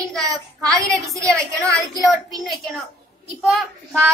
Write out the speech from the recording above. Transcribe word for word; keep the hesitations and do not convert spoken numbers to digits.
காகித விசிறிய வைக்கணும். அது கீழே ஒரு பின் வைக்கணும். இப்போ.